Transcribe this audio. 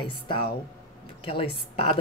Tal, aquela espada.